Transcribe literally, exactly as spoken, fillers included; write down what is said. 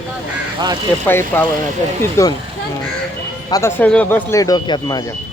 ते पाईप आवळण्याचं तिथून. हम्म. आता सगळं बसलंय डोक्यात माझ्या.